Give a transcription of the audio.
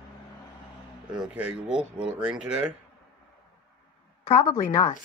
Okay, Google, will it rain today? Probably not.